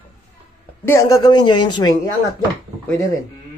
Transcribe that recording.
Di, ang gagawin nyo, yung swing, iangat nyo. Pwede rin.